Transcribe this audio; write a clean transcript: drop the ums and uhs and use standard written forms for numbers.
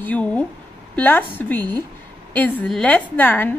U plus V is less than